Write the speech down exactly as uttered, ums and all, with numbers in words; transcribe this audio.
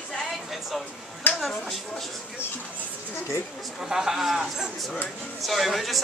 It's so No, no, flash, flash is good. It's good. Sorry. Sorry, we're just.